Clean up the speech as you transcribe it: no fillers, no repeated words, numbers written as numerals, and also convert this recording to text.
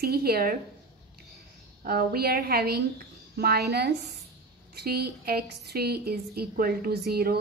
See here, we are having minus 3x3 is equal to 0.